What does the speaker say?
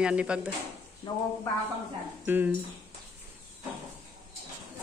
Anni pakda.